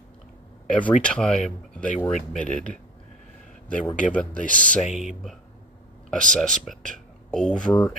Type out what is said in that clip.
Every time they were admitted, they were given the same assessment over.